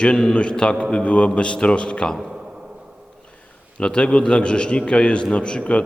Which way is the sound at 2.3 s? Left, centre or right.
Centre.